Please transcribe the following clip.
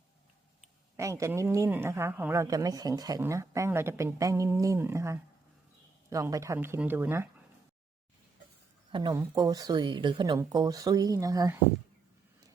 แป้งจะนิ่มๆนะคะ ของเราจะไม่แข็งๆนะ แป้งเราจะเป็นแป้งนิ่มๆนะคะ ลองไปทำชิมดูนะ ขนมโกซุยหรือขนมโกซุยนะคะ